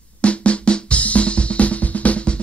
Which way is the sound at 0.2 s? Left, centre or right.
Left.